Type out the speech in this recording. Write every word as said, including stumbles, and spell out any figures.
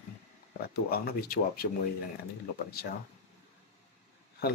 បាទតួអង្គនោះវាជាប់ជាមួយនឹងអានេះលុបអានេះចោល។